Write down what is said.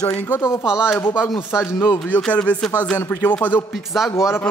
Enquanto eu vou falar, eu vou bagunçar de novo e eu quero ver você fazendo, porque eu vou fazer o Pix agora pra